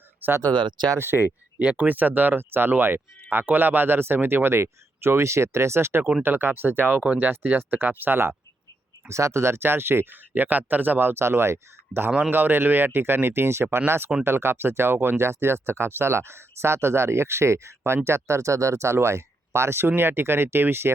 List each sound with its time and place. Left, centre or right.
0.2 s speech: right
1.5 s speech: right
9.0 s speech: right